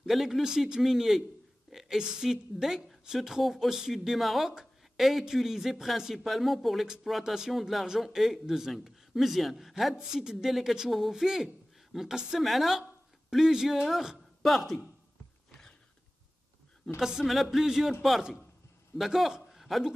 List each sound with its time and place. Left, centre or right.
0.0 s a man's voice: centre
1.7 s a sound: centre
2.0 s a man's voice: centre
7.8 s a man's voice: centre
9.9 s a man's voice: centre
13.5 s a man's voice: centre
14.4 s speech: centre
17.0 s a man's voice: centre
18.9 s a man's voice: centre